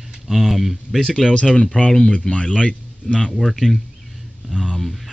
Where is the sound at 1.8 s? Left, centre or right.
Left.